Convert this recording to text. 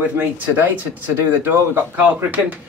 With me today to do the door, we've got Carl Krikken.